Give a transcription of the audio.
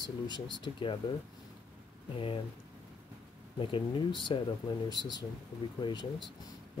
Solutions together and make a new set of linear system of equations.